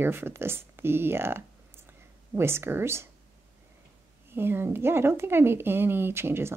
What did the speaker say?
Here for this, the whiskers. And yeah, I don't think I made any changes.